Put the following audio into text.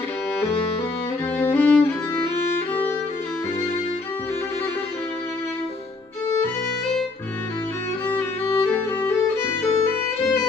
(no speech)